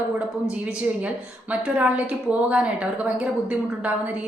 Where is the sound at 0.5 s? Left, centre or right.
Right.